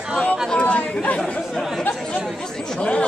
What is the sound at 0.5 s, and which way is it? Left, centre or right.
Speech, left.